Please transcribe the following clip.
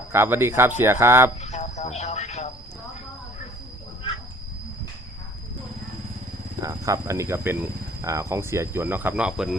ครับสวัสดีครับเสียครับ ครับครับครับ ครับอันนี้ก็เป็นของเสียจวนเนาะครับเนาะเพิ่น